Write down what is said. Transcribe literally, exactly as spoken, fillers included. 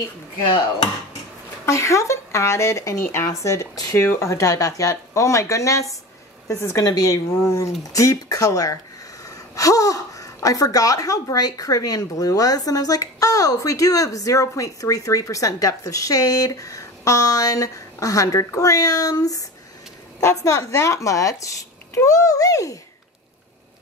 Go. I haven't added any acid to our dye bath yet. Oh my goodness, this is gonna be a deep color. Oh, I forgot how bright Caribbean Blue was, and I was like, oh, if we do a zero point three three percent depth of shade on a hundred grams, that's not that much. Woo-wee!